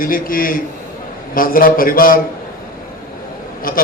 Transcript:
दिली की मांजरा परिवार आता.